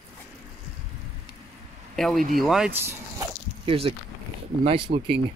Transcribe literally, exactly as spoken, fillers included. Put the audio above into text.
L E D lights. Here's a nice looking